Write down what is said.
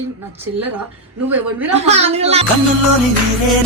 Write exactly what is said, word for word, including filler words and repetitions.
నా చెల్లెరా, నువ్వెవరివిరా? కన్నుల్లోని నీరే.